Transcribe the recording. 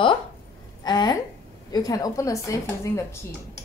And you can open the safe using the key.